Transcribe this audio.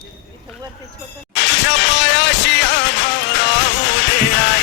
इथं वरती छोटं. तुझ्या पायाशी आम्हा राहू दे.